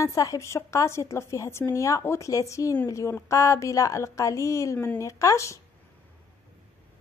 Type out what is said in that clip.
صاحب الشقة يطلب فيها 38 مليون، قابلة القليل من النقاش.